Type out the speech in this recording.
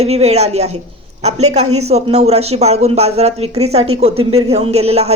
वेळ आली आहे. आपले काही स्वप्न उराशी बाळगून बाजारात विक्रीसाठी कोथिंबीर घेऊन गेलेला हा.